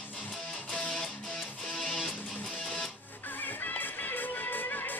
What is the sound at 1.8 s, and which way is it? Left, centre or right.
Music, centre.